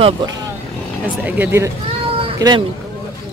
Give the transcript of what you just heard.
فابور. ناس اكادير كرامي.